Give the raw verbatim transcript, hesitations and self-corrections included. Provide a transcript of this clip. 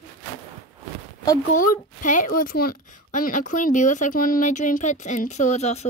A gold pet was one, I mean, a queen bee was like one of my dream pets, and so was also